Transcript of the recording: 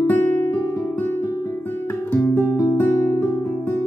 (no speech)